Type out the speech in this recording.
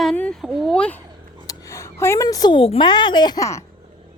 นอุ้ย เฮ้ยมันสูงมากเลยค่ะ